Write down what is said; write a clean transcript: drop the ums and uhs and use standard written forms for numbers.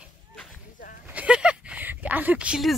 आलु खिलु।